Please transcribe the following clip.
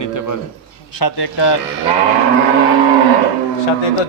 নিতে পারবে। সাথে একটা।